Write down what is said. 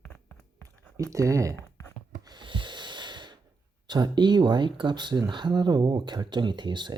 이때 자, 이 y 값은 하나로 결정이 되어 있어요.